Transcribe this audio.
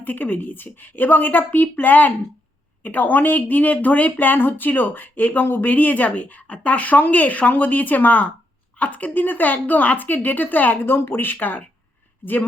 থেকে বেরিয়েছে এবং এটা প্ল্যান, এটা অনেক দিনের ধরেই প্ল্যান হচ্ছিল এবং ও বেরিয়ে যাবে। আর তার সঙ্গে সঙ্গ দিয়েছে মা। আজকের দিনে তো একদম, আজকের ডেটে তো একদম পরিষ্কার যে।